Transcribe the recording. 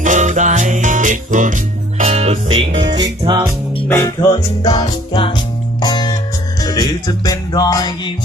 ว่าไรเหตุผล ว่าสิ่งที่ทำให้คนรักกัน หรือจะเป็นรอยยิ้ม